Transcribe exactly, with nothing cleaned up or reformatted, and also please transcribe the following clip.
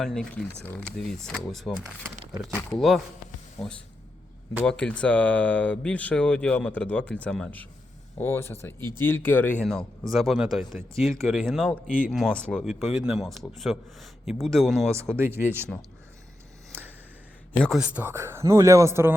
Кільця, ось дивіться, ось вам артикула. Ось. Два кільця більшого діаметра, два кільця меншого. Ось оце. І тільки оригінал. Запам'ятайте, тільки оригінал і масло, відповідне масло. Все. І буде воно у вас ходить вічно. Якось так. Ну, ліва сторона.